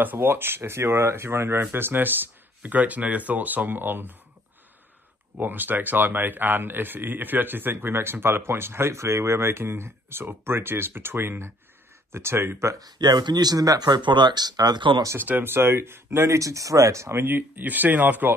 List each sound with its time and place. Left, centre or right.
0.0 s speech: right
5.4 s speech: right
12.7 s speech: right
15.1 s speech: right
17.3 s speech: right